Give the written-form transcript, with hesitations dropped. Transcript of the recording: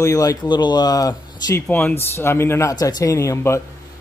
Like little cheap ones. I mean, they're not titanium, but